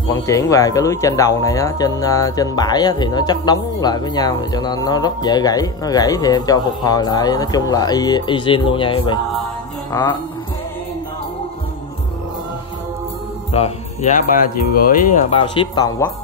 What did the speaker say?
Vận chuyển về cái lưới trên đầu này á, trên bãi á, thì nó chất đống lại với nhau cho nên nó rất dễ gãy. Nó gãy thì em cho phục hồi lại, nói chung là y zin luôn nha quý vị. Đó. Rồi giá 3,5 triệu bao ship toàn quốc.